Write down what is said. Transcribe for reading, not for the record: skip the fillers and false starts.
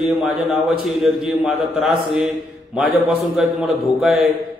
आहे, माझ्या नावाची एलर्जी आहे, माझा त्रास आहे, माझ्यापासून काय तुम्हाला धोका आहे.